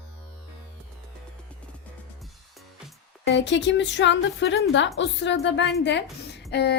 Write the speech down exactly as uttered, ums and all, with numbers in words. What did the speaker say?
Kekimiz şu anda fırında. O sırada ben de e,